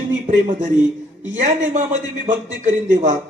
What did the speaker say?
मी प्रेमधरी, या नेमामध्ये मी भक्ती करीन देवा.